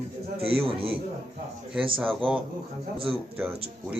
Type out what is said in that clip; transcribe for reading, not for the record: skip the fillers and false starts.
대의원이 회사하고 우리.